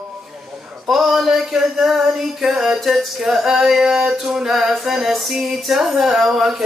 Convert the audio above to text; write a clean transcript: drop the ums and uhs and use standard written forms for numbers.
قال كذلك أتتك آياتنا فنسيتها.